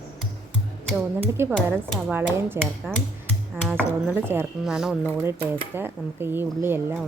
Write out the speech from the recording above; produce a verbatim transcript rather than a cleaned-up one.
ചുവന്നുള്ളിക്ക് പകരം സവാളയും ചേർക്കാം. ചുവന്നുള്ളി ചേർക്കുന്നതാണ് ഒന്നുകൂടി ടേസ്റ്റ്. നമുക്ക് ഈ ഉള്ളിയെല്ലാം.